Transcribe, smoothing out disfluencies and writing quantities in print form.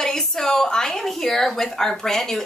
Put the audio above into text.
So I am here with our brand new